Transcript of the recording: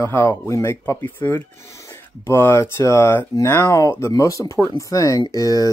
How we make puppy food. But now the most important thing is